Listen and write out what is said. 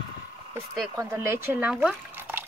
Cuando le eche el agua.